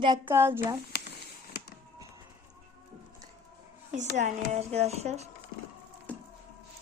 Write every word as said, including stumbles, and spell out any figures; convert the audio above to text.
Dakika alacağım. Bir saniye arkadaşlar.